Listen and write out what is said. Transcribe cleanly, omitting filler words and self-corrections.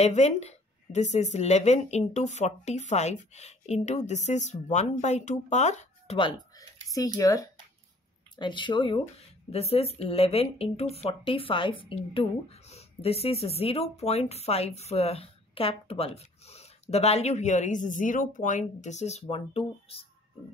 11, this is 11 into 45 into this is 1 by 2 power 12. See here, I'll show you. This is 11 into 45 into this is 0.5 cap 12. The value here is 0. This is 12.